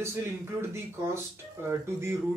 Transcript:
This will include the cost to the route.